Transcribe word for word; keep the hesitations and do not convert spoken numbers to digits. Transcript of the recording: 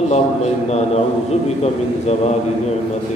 अल्लाहुम्मा इन्ना नऊज़ु बिका मिन ज़वाली निअमतिक।